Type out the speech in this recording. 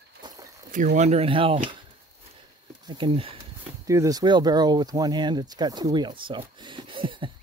If you're wondering how I can do this wheelbarrow with one hand, it's got two wheels, so.